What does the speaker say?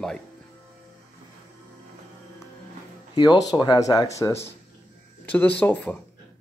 Light. He also has access to the sofa.